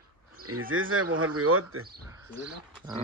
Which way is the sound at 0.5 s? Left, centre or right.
Right.